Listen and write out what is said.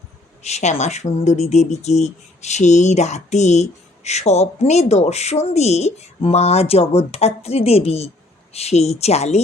শ্যামাসুন্দরী দেবীকে সেই রাতে স্বপ্নে দর্শন দিয়ে মা জগদ্ধাত্রী দেবী সেই চালে।